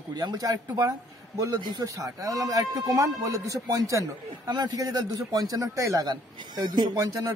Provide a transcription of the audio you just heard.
20। আমি বলছি আর একটু বাড়ান, বললো 260। আমি বললাম আর একটু কমান, বললো 255। আমি বললাম ঠিক আছে তাহলে 255টাই লাগান। তো 255।